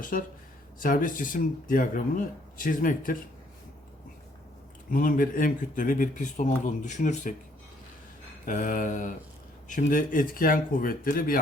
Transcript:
Serbest cisim diyagramını çizmektir. Bunun bir M kütleli bir piston olduğunu düşünürsek, şimdi etkiyen kuvvetleri bir